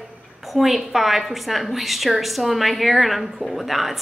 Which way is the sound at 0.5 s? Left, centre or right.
Centre.